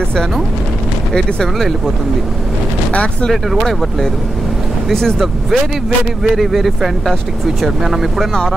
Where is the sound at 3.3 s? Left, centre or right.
Centre.